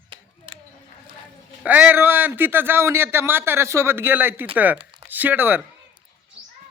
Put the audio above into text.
अय रोहन, तिथं जाऊन ये, त्या म्हाताऱ्या सोबत गेलाय तिथं शेडवर.